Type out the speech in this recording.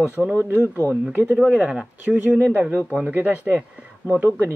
そのループを抜けてるわけだから、90年代のループを抜け出して、もう特に。